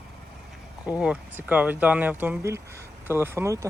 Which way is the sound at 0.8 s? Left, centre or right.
Centre.